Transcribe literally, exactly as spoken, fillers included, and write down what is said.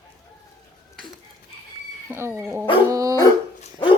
โอ้